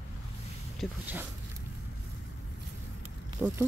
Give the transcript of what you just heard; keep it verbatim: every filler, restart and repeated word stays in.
어디 보자. 또 또?